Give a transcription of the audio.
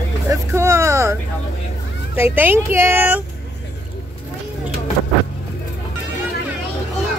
That's cool. Say thank you.